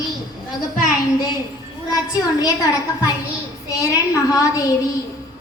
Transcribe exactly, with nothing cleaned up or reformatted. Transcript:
வகுப்பு ஐந்து. ஊராட்சி ஒன்றிய தொடக்கப்பள்ளி. சேரன் மகாதேவி.